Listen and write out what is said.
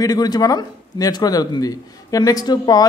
వీటి గురించి మనం నేర్చుకోవడం జరుగుతుంది. ఇక నెక్స్ట్.